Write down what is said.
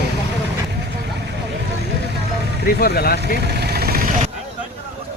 34 లాస్ట్కి.